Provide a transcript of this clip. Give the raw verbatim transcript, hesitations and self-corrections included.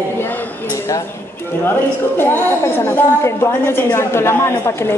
Pero feliz cumpleaños, Esa persona cumpliendo años y levantó la mano para que le